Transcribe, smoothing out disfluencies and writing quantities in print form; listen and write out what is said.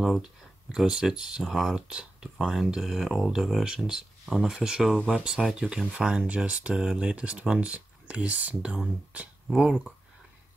Because it's hard to find the older versions. On official website you can find just the latest ones. These don't work.